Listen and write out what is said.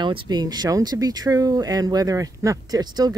It's being shown to be true, and whether or not they're still